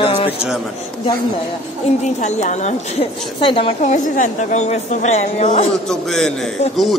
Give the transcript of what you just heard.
Don't speak German. Doesn't matter. In italiano anche. Senta, ma come si sente con questo premio? Molto bene, gut.